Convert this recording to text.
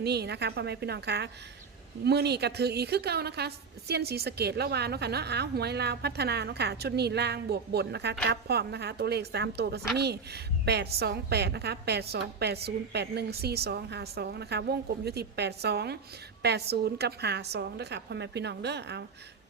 นี่นะคะพ่อแม่พี่น้องคะ มือนี่กระถืออีกคือเก่านะคะเซียนศรีสะเกษละวานเนาะค่ะเนาะอ้าวหวยลาวพัฒนาเนาะค่ะชุดนี้ล่างบวกบนนะคะกลับพร้อมนะคะ ตัวเลข 3 ตัวก็สิมี828 นะคะ 82 80 81 42 52 นะคะ วงกลมอยู่ที่ 82 80 กับ 52เด้อค่ะพ่อแม่พี่น้องเด้อเอา